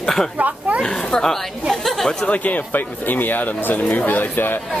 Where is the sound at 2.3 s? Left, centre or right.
Left.